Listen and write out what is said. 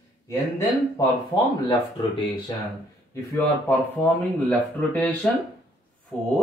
And then perform left rotation. If you are performing left rotation, 4.